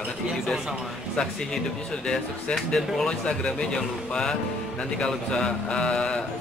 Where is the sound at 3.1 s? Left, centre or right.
Left.